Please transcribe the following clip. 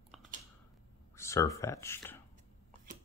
Sirfetch'd.